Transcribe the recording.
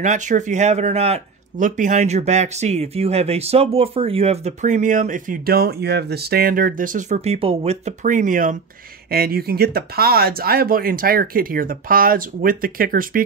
You're not sure if you have it or not, look behind your back seat. If you have a subwoofer, you have the premium. If you don't, you have the standard. This is for people with the premium. And you can get the pods. I have an entire kit here, the pods with the Kickr speaker.